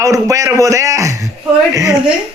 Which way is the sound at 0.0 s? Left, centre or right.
Right.